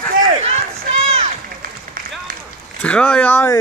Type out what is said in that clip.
3-1.